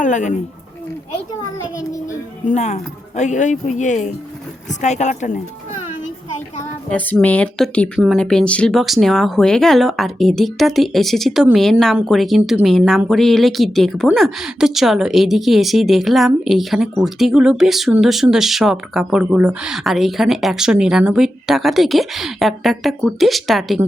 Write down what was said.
ভালো লাগেনি। এইটা ভালো লাগে নি। না, ওই ওই ইয়ে স্কাই কালারটা নে। আমি স্কাই কালার। ব্যাস, মেয়ের তো টিফিন মানে পেন্সিল বক্স নেওয়া হয়ে গেল। আর এদিকটাতে এসেছি তো মেয়ের নাম করে, কিন্তু মেয়ের নাম করে এলে কি দেখবো না? তো চলো এইদিকে এসেই দেখলাম এইখানে কুর্তিগুলো বেশ সুন্দর সুন্দর সফট কাপড়গুলো। আর এইখানে 199 টাকা থেকে একটা একটা কুর্তি স্টার্টিং।